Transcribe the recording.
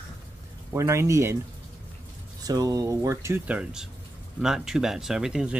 We're 90 in, so we'll work 2/3. Not too bad. So everything's